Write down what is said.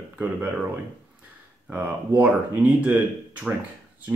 Go to bed early. Water. You need to drink. So you